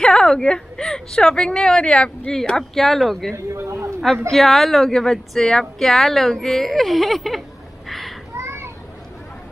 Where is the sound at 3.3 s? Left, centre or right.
Right.